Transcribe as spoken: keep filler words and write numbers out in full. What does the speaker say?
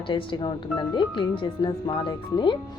టేస్టీగా ఉంటుందండి. క్లీన్ చేసిన స్మాల్ ఎగ్స్ని.